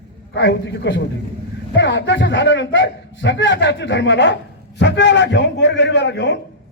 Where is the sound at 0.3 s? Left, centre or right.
Left.